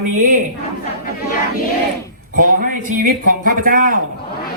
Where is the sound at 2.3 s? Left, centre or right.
Right.